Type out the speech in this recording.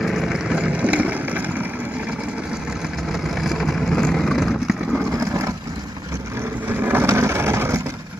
(no speech)